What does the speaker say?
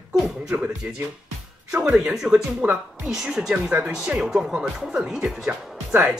共同智慧的结晶。社会的延续和进步呢，必须是建立在对现有状况的充分理解之下，在。